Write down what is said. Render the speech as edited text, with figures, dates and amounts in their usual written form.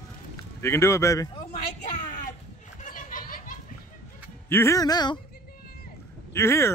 You can do it, baby. Oh my God. You here now. You here.